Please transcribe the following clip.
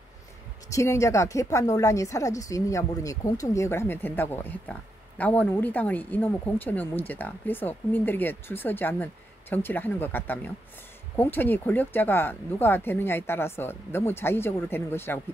진행자가 계파 논란이 사라질 수 있느냐 물으니 공천개혁을 하면 된다고 했다. 나원은 우리 당은 이놈의 공천의 문제다. 그래서 국민들에게 줄서지 않는 정치를 하는 것 같다며 공천이 권력자가 누가 되느냐에 따라서 너무 자의적으로 되는 것이라고.